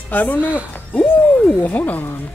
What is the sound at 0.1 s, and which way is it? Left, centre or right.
Speech, left.